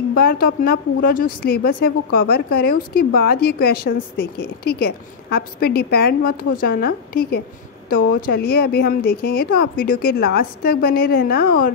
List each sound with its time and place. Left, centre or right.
0.1 s a woman's voice: left